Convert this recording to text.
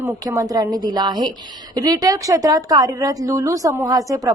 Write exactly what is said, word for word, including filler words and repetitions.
मुख्यमंत्र्यांनी दिला आहे. रिटेल क्षेत्रात कार्यरत लुलू समूहाचे.